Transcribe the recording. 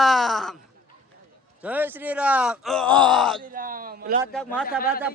જય શ્રી રામ. માથા બાથા.